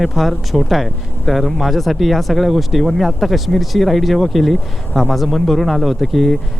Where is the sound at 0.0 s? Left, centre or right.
Centre.